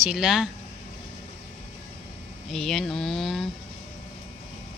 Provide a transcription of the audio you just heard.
Sila. Ayan oh.